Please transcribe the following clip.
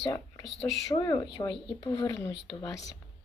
Я розтушую йой і повернусь до вас.